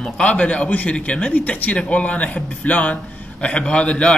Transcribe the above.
المقابلة أبو شركة ما يريد تحكي لك والله أنا أحب فلان، أحب هذا اللاعب.